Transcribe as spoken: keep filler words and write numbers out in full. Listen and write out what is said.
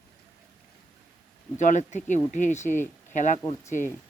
জলের থেকে উঠে এসে খেলা করছে।